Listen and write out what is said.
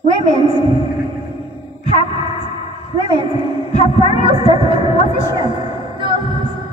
Women have various strategic positions to.